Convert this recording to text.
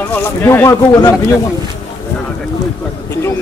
Nhung ơi, cô quần nhung.